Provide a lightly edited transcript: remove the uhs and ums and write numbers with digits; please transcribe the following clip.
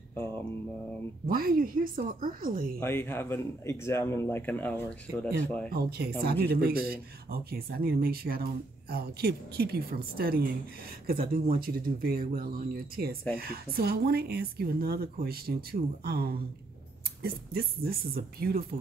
Why are you here so early? I have an exam in like an hour, so that's why. I'm just Okay, so I need to make preparing. Okay, so I need to make sure I don't keep you from studying because I do want you to do very well on your test. Thank you. So I want to ask you another question too. This is a beautiful